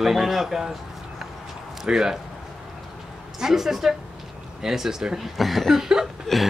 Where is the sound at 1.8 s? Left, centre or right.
Centre.